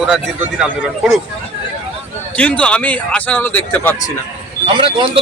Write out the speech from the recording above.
ওরা দীর্ঘদিন আন্দোলন করুক, কিন্তু আমি আশার আলো দেখতে পাচ্ছি না। আমরা গণতন্ত্র।